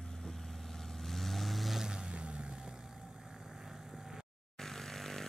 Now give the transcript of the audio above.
(no speech)